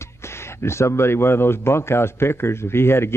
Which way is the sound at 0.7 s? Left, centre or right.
Left.